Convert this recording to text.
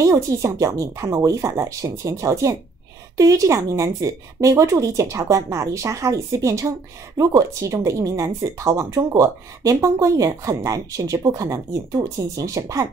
没有迹象表明他们违反了审前条件。对于这两名男子，美国助理检察官玛丽莎·哈里斯辩称，如果其中的一名男子逃往中国，联邦官员很难甚至不可能引渡进行审判。